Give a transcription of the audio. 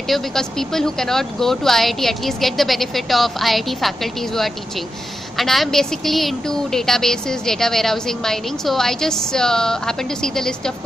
Because people who cannot go to IIT at least get the benefit of IIT faculties who are teaching. And I am basically into databases, data warehousing, mining. So I just happened to see the list of